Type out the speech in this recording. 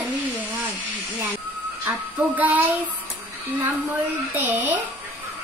ഞാൻ. അപ്പോ ഗൈസ്, നമ്മളുടെ